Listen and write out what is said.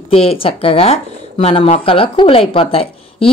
చక్కగా మన మొక్కలు కూల్ అయిపోతాయి.